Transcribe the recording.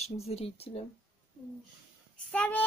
Зрителям.